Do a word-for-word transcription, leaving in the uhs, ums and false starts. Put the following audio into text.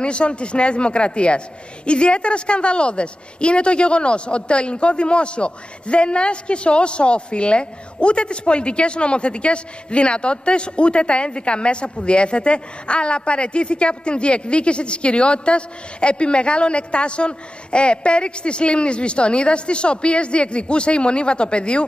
Της Νέας Δημοκρατίας. Ιδιαίτερα σκανδαλώδες είναι το γεγονός ότι το ελληνικό δημόσιο δεν άσκησε όσο όφιλε ούτε τις πολιτικές νομοθετικές δυνατότητες, ούτε τα ένδικα μέσα που διέθετε, αλλά παραιτήθηκε από την διεκδίκηση της κυριότητας επί μεγάλων εκτάσεων ε, πέριξ της λίμνης Βιστωνίδας, τις οποίες διεκδικούσε η Μονή Βατοπεδίου.